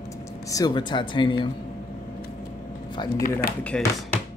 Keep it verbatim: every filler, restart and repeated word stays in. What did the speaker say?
Silver titanium. If I can get it out the case.